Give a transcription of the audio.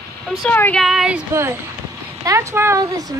I'm sorry guys, but that's why all this